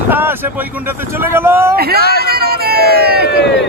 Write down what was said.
সে বৈকুণ্ঠতে চলে গেল।